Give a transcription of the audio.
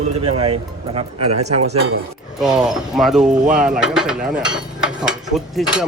จะเป็นยังไงนะครับเดี๋ยวให้ช่างมาเชื่อมก่อน ก็มาดูว่าหลังจากเสร็จแล้วเนี่ยสองชุดที่เชื่อม